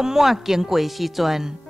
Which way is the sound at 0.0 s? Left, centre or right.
Centre.